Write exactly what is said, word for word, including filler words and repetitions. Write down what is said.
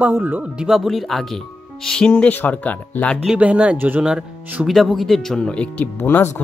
বাহুল্য, দীপাবলির আগে শিন্দে সরকার লাডলি বেহনা যোজনার সুবিধাভোগীদের জন্য একটি বোনাস।